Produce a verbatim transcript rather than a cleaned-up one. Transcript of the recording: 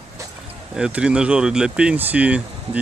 Тренажеры для пенсии.